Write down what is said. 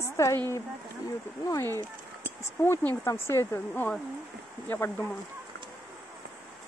Ну и Спутник, там все это, ну, я так думаю.